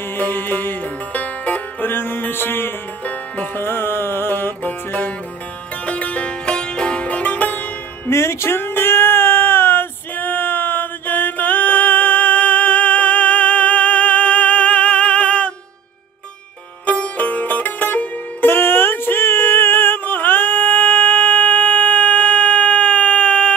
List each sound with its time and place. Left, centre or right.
0.2 s music: left
1.9 s music: left
3.1 s music: left
3.6 s music: left
5.9 s music: left
8.1 s a sound: left
16.8 s music: left